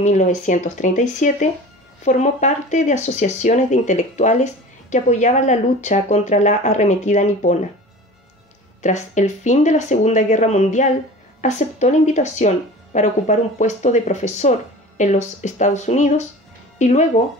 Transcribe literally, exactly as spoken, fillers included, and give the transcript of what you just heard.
mil novecientos treinta y siete formó parte de asociaciones de intelectuales que apoyaban la lucha contra la arremetida nipona. Tras el fin de la Segunda Guerra Mundial, aceptó la invitación para ocupar un puesto de profesor en los Estados Unidos y luego